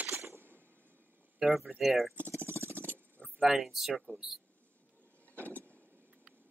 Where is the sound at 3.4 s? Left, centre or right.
Centre.